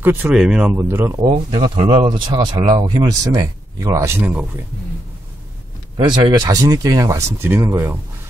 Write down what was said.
끝으로 예민한 분들은 내가 덜 밟아도 차가 잘 나가고 힘을 쓰네, 이걸 아시는 거고요. 그래서 저희가 자신 있게 그냥 말씀드리는 거예요.